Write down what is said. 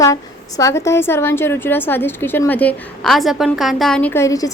स्वागत आहे सर्वांचे रुचिरा स्वादिष्ट किचनमध्ये. आज आपण कांदा आणि कैरीची.